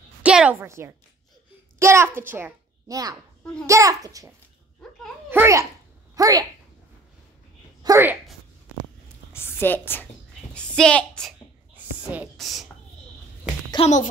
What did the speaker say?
Get over here. Get off the chair. Now. Okay. Get off the chair. Okay. Hurry up. Hurry up. Hurry up. Sit. Sit. Sit. Come over.